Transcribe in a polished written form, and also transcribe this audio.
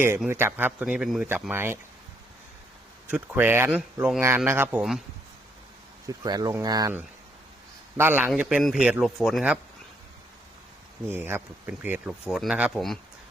มือจับครับ ตัวนี้เป็นมือจับไม้ ชุดแขวนโรงงานนะครับผม ชุดแขวนโรงงาน ด้านหลังจะเป็นเพจหลบฝนครับ นี่ครับเป็นเพจหลบฝนนะครับผม